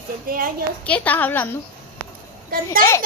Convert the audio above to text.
7 años. ¿Qué estás hablando? Cantando.